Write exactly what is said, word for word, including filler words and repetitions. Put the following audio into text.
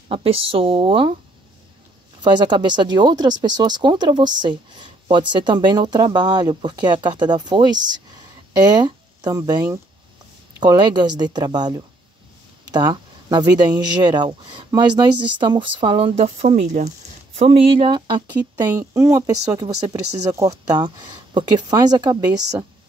A pessoa faz a cabeça de outras pessoas contra você. Pode ser também no trabalho, porque a carta da foice é também colegas de trabalho, tá? Na vida em geral. Mas nós estamos falando da família. Família, aqui tem uma pessoa que você precisa cortar, porque faz a cabeça.